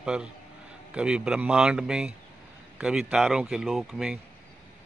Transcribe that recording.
पर, कभी ब्रह्मांड में, कभी तारों के लोक में।